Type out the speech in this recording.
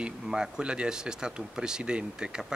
Ma quella di essere stato un presidente capace.